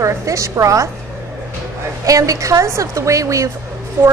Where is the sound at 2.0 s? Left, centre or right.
Right.